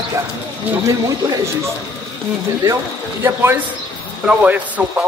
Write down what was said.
Então tem muito registro, entendeu? E depois para o Oeste de São Paulo.